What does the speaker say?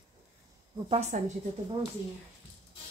Vou passar, minha gente, eu tô bonzinha.